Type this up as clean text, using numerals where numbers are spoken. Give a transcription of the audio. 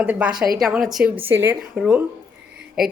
আমাদের বাসা, এটা আমার হচ্ছে ছেলের রুম।